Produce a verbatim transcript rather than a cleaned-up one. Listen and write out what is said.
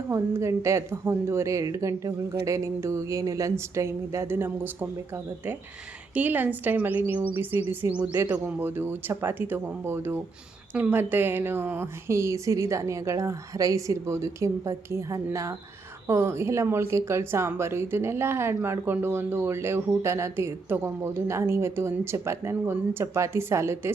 ಒಂದು ಗಂಟೆ ಅಥವಾ ಒಂದೂವರೆ ಎರಡು ಗಂಟೆ ಒಳಗಡೆ ನಿಮ್ಮದು ಏನು ಲಂಚ್ ಟೈಮ್ ಇದೆ ಅದನ್ನು ಮುಗಿಸ್ಕೊಬೇಕಾಗತ್ತೆ. ಈ ಲಂಚ್ ಟೈಮಲ್ಲಿ ನೀವು ಬಿಸಿ ಬಿಸಿ ಮುದ್ದೆ ತೊಗೊಬೋದು, ಚಪಾತಿ ತೊಗೊಬೋದು, ಮತ್ತು ಏನು ಈ ಸಿರಿಧಾನ್ಯಗಳ ರೈಸ್ ಇರ್ಬೋದು, ಕೆಂಪಕ್ಕಿ, ಅನ್ನ, ಎಲ್ಲ ಮೊಳಕೆ ಕಾಳು ಸಾಂಬಾರು, ಇದನ್ನೆಲ್ಲ ಆ್ಯಡ್ ಮಾಡಿಕೊಂಡು ಒಂದು ಒಳ್ಳೆಯ ಊಟನ ತಿ ತೊಗೊಬೋದು. ನಾನಿವತ್ತು ಒಂದು ಚಪಾತಿ, ನನಗೊಂದು ಚಪಾತಿ ಸಾಲುತ್ತೆ.